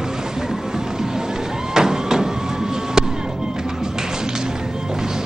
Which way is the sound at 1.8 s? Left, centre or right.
Right.